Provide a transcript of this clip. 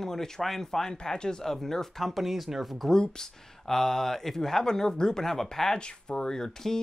I'm going to try and find patches of Nerf companies, Nerf groups. If you have a Nerf group and have a patch for your team,